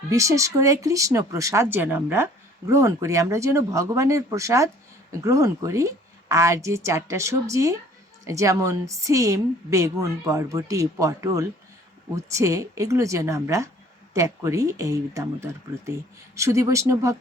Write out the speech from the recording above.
বিশেষ করে কৃষ্ণ প্রসাদ যেন আমরা গ্রহণ করি, আমরা যেন ভগবানের প্রসাদ গ্রহণ করি। আর যে চারটা সবজি যেমন সিম, বেগুন, বরবটি, পটল, উচ্ছে, এগুলো যেন আমরা ত্যাগ করি এই দামোদর ব্রতে। সুধী বৈষ্ণব।